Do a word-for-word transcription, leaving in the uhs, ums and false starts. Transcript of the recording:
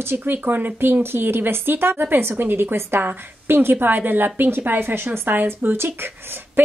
Eccoci qui con Pinkie rivestita. Cosa penso quindi di questa Pinkie Pie della Pinkie Pie Fashion Styles Boutique?